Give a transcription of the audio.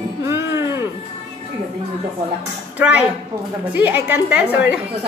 Try. See, I can dance already.